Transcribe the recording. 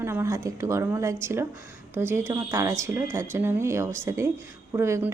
আমার হাতে একটু গরমও লাগছিল, তো যেহেতু আমার তাড়া ছিল তার জন্য আমি এই অবস্থাতেই পুরো বেগুনটা।